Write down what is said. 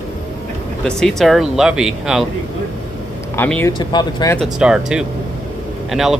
The seats are lovely. I'm a YouTube public transit star too. And